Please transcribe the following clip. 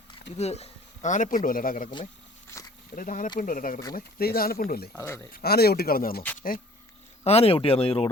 ഇത് ആനപ്പിണ്ടോ അല്ലേടാ കിടക്കുന്നേ? എടാ, ഇത് ആനപ്പിണ്ടോ അല്ലേടാ കിടക്കുന്നേ? ഇത് ആനപ്പിണ്ടോ അല്ലേ? അതെ. ആന ചവിട്ടി കളഞ്ഞാന്നോ? ആന ചവിട്ടിയാന്നോ ഈ റോഡ്?